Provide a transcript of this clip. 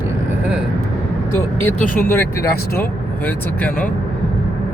হ্যাঁ, তো এত সুন্দর একটি রাষ্ট্র হয়েছে কেন?